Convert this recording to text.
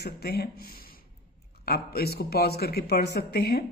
सकते हैं, आप इसको पॉज करके पढ़ सकते हैं।